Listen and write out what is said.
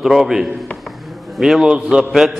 Дроби. Милост за Петя.